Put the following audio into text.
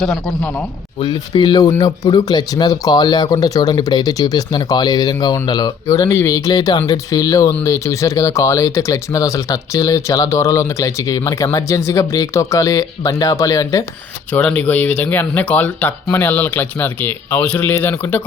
అనుకుంటున్నాను. Full speed లో ఉన్నప్పుడు క్లచ్ మీద కాల్ లేకుండా చూడండి, ఇప్పుడు అయితే చూపిస్తున్నాను కాల్ ఏ విధంగా ఉండాలో. చూడండి, ఈ వెహికల్ అయితే 100 స్పీడ్ లో ఉంది. చూసారు కదా, కాల్ అయితే క్లచ్ మీద అసలు టచ్ చేయలేదు, చాలా దూరంలో ఉంది క్లచ్ కి. మనకి ఎమర్జెన్సీగా బ్రేక్ తొక్కాలి, బండి ఆపాలి అంటే చూడండి, ఇగో ఈ విధంగా వెంటనే కాల్ టక్మని వెళ్ళాలి క్లచ్ మీదకి. అవసరం లేదనుకుంటే.